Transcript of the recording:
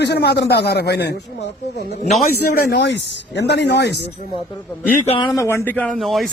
Pollution മാത്രം എന്താ സാറേ ഫൈന്? നോയ്സ് എവിടെ? നോയ്സ് എന്താണ് ഈ നോയ്സ്? ഈ കാണുന്ന വണ്ടി കാണുന്ന നോയ്സ്.